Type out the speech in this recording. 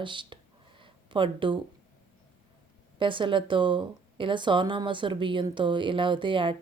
పడ్డు పెసలతో ఇలా సోనా మసూరి బియ్యంతో ఇలా అయితే యాడ్.